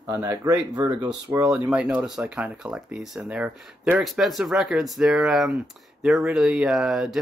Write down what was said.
On that great Vertigo Swirl, and you might notice I kind of collect these, and they're expensive records. They're really